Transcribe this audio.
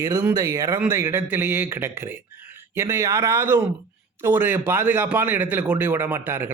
இறந்த இடத்திலேயே கிடக்கிறேன். என்னை யாராவது ஒரு பாதுகாப்பான இடத்தில் கொண்டு விட மாட்டார்கள்.